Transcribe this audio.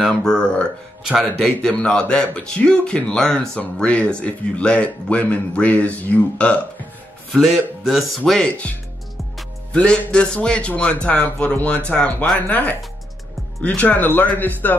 Number or try to date them and all that, but you can learn some rizz if you let women rizz you up. Flip the switch. Flip the switch one time for the one time. Why not? You're trying to learn this stuff.